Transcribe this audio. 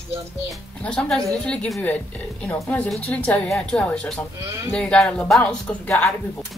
Now sometimes they literally give you a, you know, sometimes they literally tell you, yeah, 2 hours or something. Then you gotta bounce because we got other people.